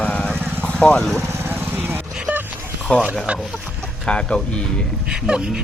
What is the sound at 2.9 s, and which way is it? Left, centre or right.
Speech, centre.